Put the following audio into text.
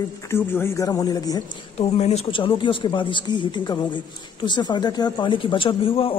Tube जो है ये गर्म होने लगी है, तो मैंने इसको चालू किया, उसके बाद इसकी हीटिंग कम हो गई। तो इससे फ़ायदा क्या है, पानी की बचत भी हुआ।